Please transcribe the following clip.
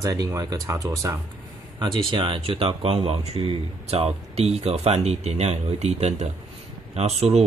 在另外一个插座上。那接下来就到官网去找第一个范例点亮 LED 灯的，然后输入。